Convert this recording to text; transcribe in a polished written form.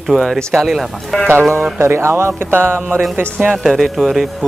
2 hari sekali lah Pak. Kalau dari awal kita merintisnya dari 2000.